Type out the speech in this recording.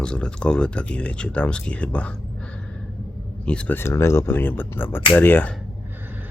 Bransoletkowy, taki wiecie, damski chyba. Nic specjalnego, pewnie na baterię.